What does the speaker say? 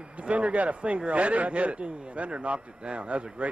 Defender got a finger on it right there at the end. Defender knocked it down. That was a great.